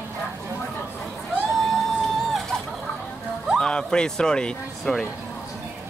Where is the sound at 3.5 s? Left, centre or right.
Centre.